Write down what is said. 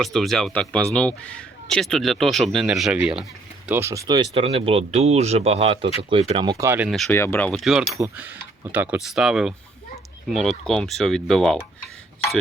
Просто взяв так, мазнув, чисто для того, щоб не ржавіли. Тому що з тої сторони було дуже багато такої прямо каліни, що я брав отвертку, отак от ставив, молотком все відбивав. З цієї